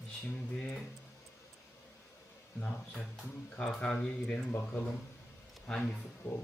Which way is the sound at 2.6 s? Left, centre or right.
Centre.